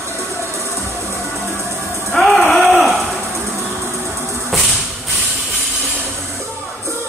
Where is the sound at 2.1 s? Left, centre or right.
Centre.